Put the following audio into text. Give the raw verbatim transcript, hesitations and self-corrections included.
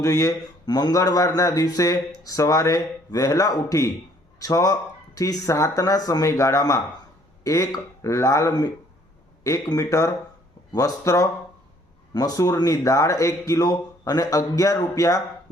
જોઈએ. મંગળવારના દિવસે સવારે વહેલા ઉઠી છ થી સાતના સમયગાળામાં એક લાલ મી- એક મીટર વસ્ત્ર, મસૂરની દાળ એક કિલો અને અગિયાર રૂપિયા.